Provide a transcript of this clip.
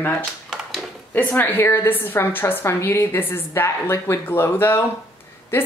Much. This one right here, this is from Trust Fund Beauty. This is That Liquid Glow though. This